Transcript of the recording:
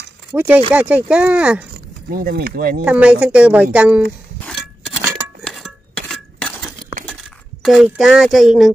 อุ้ย เจออีกจ้า เจออีกจ้า นี่จะมีตัวนี่ ทำไมฉันเจอบ่อยจัง เจออีกจ้า เจออีกหนึ่ง